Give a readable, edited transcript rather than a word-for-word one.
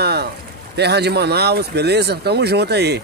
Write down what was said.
terra de Manaus, beleza? Tamo junto aí.